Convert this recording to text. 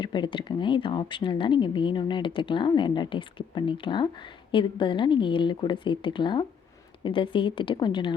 பருப்பு எடுத்துருக்கேங்க. இது ஆப்ஷனல் தான், நீங்கள் வேணும்னா எடுத்துக்கலாம், வேண்டாட்டி ஸ்கிப் பண்ணிக்கலாம். இதுக்கு பதிலாக நீங்கள் எள்ளு கூட சேர்த்துக்கலாம். இதை சேர்த்துட்டு கொஞ்சம் நல்லா.